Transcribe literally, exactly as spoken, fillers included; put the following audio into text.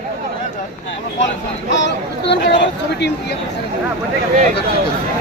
উদ্বোধন করার পর ছবি টিম।